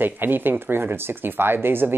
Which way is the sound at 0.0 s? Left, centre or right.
Right.